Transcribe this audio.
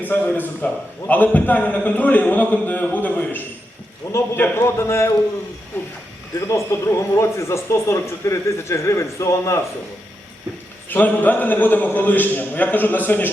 Кінцевий результат. Але питання на контролі, і воно буде вирішено. Воно було Дякую. продане у 92-му році за 144 тисячі гривень всього-навсього. Шановні, давайте не будемо колишнім. Я кажу, на сьогоднішній.